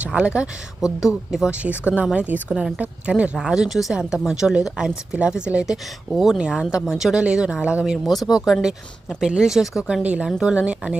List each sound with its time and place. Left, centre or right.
0.1 s speech: centre
1.0 s speech: centre
1.5 s speech: right
3.4 s speech: centre
5.7 s speech: centre
6.4 s speech: centre
8.0 s speech: centre
9.2 s speech: centre
10.0 s speech: right